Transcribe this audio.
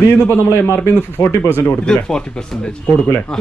ഇതിന്നിപ്പോ നമ്മൾ MRP 40% കൊടുക്കൂലേ? 40% കൊടുക്കൂലേ?